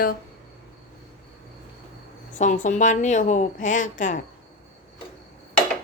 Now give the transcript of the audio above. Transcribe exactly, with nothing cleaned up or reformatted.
ยว สองสามวันนี่โอ้โหแพ้อากาศ